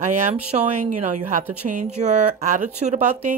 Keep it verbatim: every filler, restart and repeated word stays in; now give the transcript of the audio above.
I am showing, you know, you have to change your attitude about things.